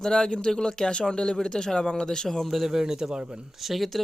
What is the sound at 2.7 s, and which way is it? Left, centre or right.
Speech, centre.